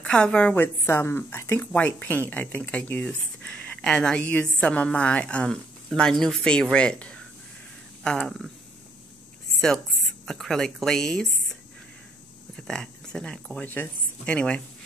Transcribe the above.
Cover with some, I think white paint I think I used. And I used some of my my new favorite Silx acrylic glaze. Look at that. Isn't that gorgeous? Anyway.